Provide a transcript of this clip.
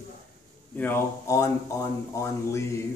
You know, on leave.